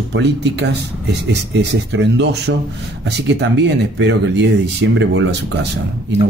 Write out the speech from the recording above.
Políticas, es estruendoso, así que también espero que el 10 de diciembre vuelva a su casa, ¿no? Y no.